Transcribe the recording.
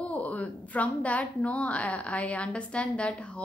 From that, no, I understand that how.